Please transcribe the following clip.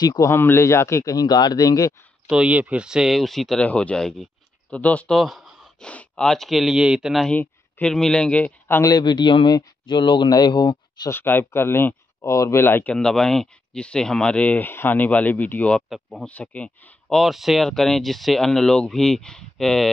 इसी को हम ले जाके कहीं गाड़ देंगे तो ये फिर से उसी तरह हो जाएगी। तो दोस्तों आज के लिए इतना ही, फिर मिलेंगे अगले वीडियो में। जो लोग नए हो सब्सक्राइब कर लें और बेल आइकन दबाएं, जिससे हमारे आने वाले वीडियो आप तक पहुंच सकें, और शेयर करें जिससे अन्य लोग भी।